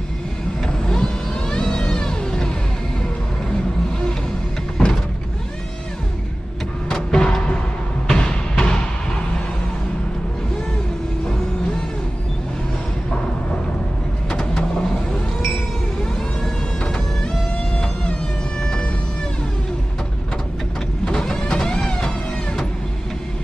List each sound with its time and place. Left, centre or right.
0.7 s vehicle: centre
4.8 s a sound: left
6.9 s vehicle: centre
8.1 s music: left
14.4 s vehicle: centre
16.8 s music: left
18.6 s siren: centre
21.0 s vehicle: left